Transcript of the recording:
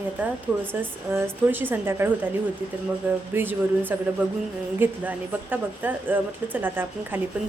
आता थोडीशी संध्याकाळ होत आली होती, तर मग ब्रिजवरून सगळं बघून घेतलं आणि बघता बघता म्हटलं चला आता आपण खाली पण.